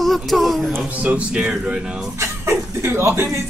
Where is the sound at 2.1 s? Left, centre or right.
Right.